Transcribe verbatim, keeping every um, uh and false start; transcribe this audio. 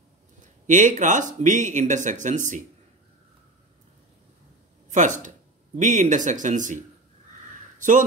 A cross B intersection C. First, B intersection C. So